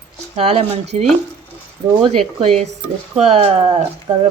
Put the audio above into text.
చాలా మంచిది. రోజు ఎక్కువ.